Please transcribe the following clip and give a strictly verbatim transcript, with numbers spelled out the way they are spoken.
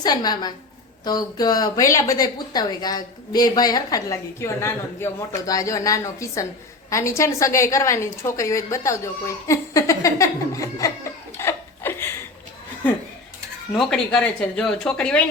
કિશન મામા તો ક- ભઈલા બધા પૂછતા હોય કે આ બે ભાઈ હરખા જ લાગે, કયો નાનો ને કયો મોટો. તો આ જો નાનો કિશન, આની છે ને સગાઈ કરવાની, છોકરી હોય તો બતાવજો કોઈ. નોકરી કરે છે, જો છોકરી હોય ને.